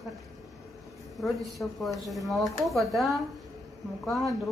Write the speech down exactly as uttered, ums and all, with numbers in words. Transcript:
Вроде все положили. Молоко, вода, мука, дрожжи.